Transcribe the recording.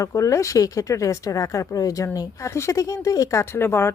করলে সেই ক্ষেত্রে রেস্টে রাখার প্রয়োজন নেই। সাথে সাথে কিন্তু এই কাঁঠালের বড়াটা